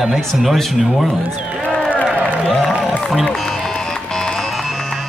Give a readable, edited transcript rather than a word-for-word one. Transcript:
Make some noise for New Orleans. Yeah, free.